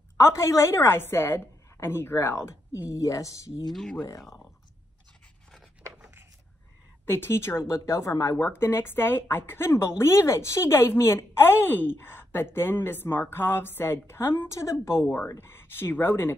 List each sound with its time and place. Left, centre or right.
0.2 s a woman's voice: left
2.9 s speech: left
3.7 s speech: centre
7.1 s a woman's voice: left
8.6 s a woman's voice: left